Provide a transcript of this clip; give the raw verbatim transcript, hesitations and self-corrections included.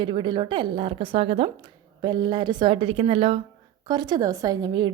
ഒരു വീഡിയോയിലോട്ട് എല്ലാവർക്കും സ്വാഗതം. അപ്പോൾ എല്ലാവരും സുഖമായിട്ടിരിക്കുന്നല്ലോ. കുറച്ച് ദിവസമായി ഞാൻ വീഡിയോ.